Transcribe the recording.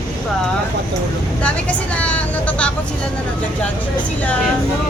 Diba? Dami kasi na natatakot sila na nadja-judge sila.